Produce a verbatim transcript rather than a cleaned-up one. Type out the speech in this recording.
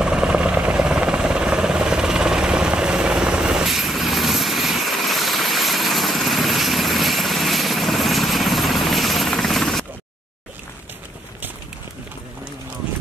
(no speech)